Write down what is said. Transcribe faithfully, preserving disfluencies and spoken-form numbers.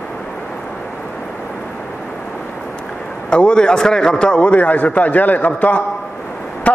Awooday askaray qabtaa, awooday haysataa, jeelay qabtaa.